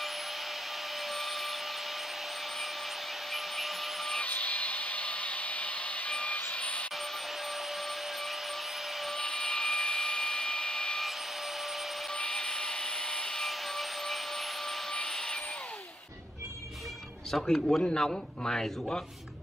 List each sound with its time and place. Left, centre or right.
1.0 s vacuum cleaner: centre
3.3 s vacuum cleaner: centre
4.2 s hair dryer: left
6.5 s vehicle: centre
9.0 s a sound: centre
12.1 s wood: centre
17.3 s speech: centre